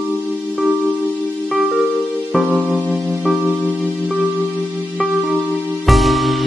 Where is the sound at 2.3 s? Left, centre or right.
Centre.